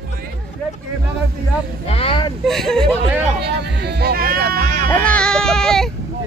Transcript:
เล่นเกมแล้วครับครับ บอกแล้ว บ๊ายบาย